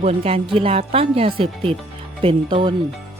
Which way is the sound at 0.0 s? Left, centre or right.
Right.